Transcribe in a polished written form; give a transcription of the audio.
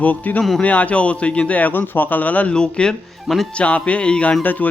ভক্তি তো মনে আছে অবশ্যই, কিন্তু এখন সকালবেলা লোকের মানে চাপে এই গানটা চলছে।